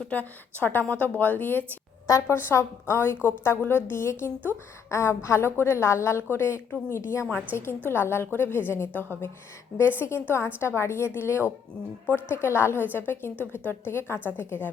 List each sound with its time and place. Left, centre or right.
0.0 s a woman's voice: centre